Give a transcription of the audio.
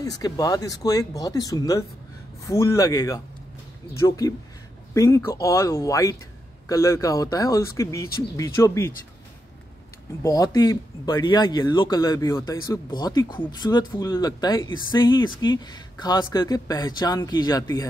इसके बाद इसको एक बहुत ही सुंदर फूल लगेगा जो कि पिंक और वाइट कलर का होता है और उसके बीचों बीच बहुत ही बढ़िया येलो कलर भी होता है। इसमें बहुत ही खूबसूरत फूल लगता है, इससे ही इसकी खास करके पहचान की जाती है।